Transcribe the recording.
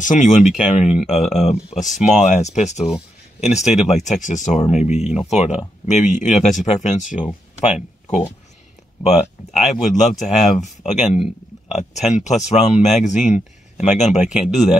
Assume you wouldn't be carrying a small ass pistol in the state of like Texas or maybe, you know, Florida. Maybe, you know, if that's your preference, you know, fine, cool. But I would love to have, again, a 10 plus round magazine in my gun, but I can't do that.